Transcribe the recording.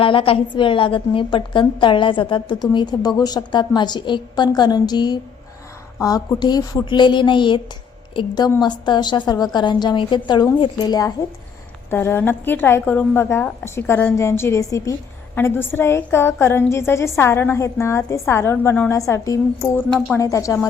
तळायला काहीच वेळ लागत नाही, पटकन तळल्या जातात. तर तुम्ही इथे बघू शकतात, माझी एक पण करंजी कुठेही फुटलेली नाही आहेत. एकदम मस्त अशा सर्व करंज्या मी इथे तळून घेतलेल्या आहेत. तर नक्की ट्राय करून बघा अशी करंज्यांची रेसिपी. आणि दुसरं एक करंजीचं जे सारण आहेत ना, ते सारण बनवण्यासाठी मी पूर्णपणे त्याच्यामध्ये.